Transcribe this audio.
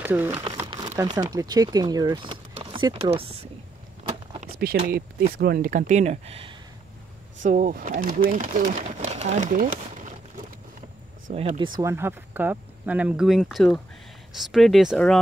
To constantly checking your citrus, especially if it's grown in the container. So I'm going to add this. So I have this 1/2 cup, and I'm going to spread this around.